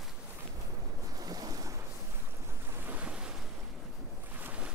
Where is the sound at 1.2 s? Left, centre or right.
Right.